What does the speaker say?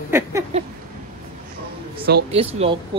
सो इस व्लॉग को।